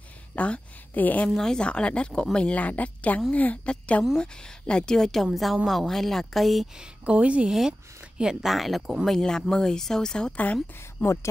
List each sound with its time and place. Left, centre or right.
0.4 s speech: left
1.3 s a woman's voice: centre
6.8 s speech: centre
10.4 s speech: left